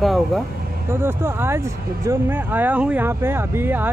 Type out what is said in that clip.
रहा होगा। तो दोस्तों आज जो मैं आया हूँ यहाँ पे, अभी आज।